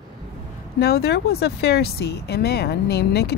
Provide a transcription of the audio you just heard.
Now there was a Pharisee, a man named